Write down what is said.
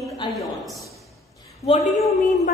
Ions. What do you mean by